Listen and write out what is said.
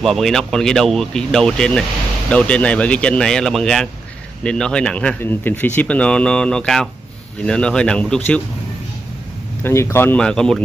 Vỏ bằng inox, còn cái đầu trên này, đầu trên này với cái chân này là bằng gang nên nó hơi nặng ha. Tiền phí ship nó cao thì nó hơi nặng một chút xíu. Như con mà con một.